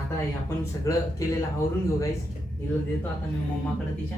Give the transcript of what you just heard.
आता हे आपण सगळं केलेलं आवरून घेऊ गाईस. हिला देतो आता मी मम्माकडे तिच्या.